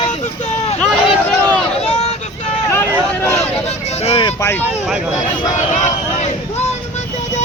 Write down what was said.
ए, पाय पाय घाल.